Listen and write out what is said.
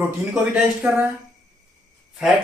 Protein को भी digest कर रहा है, फैट।